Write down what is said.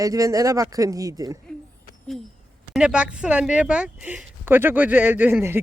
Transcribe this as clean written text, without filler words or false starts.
Eldivenlerine bakın Yiğit'in. Anne baksın, anneye bak. Koca koca eldivenleri.